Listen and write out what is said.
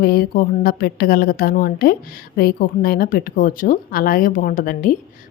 వేయకోకుండా పెట్టగలుగుతాను అంటే వేయకోకుండా అయినా పెట్టుకోవచ్చు, అలాగే బాగుంటుందండి.